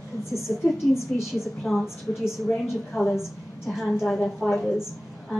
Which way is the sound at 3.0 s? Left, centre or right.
Left.